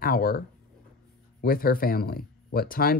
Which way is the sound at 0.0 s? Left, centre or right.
Left.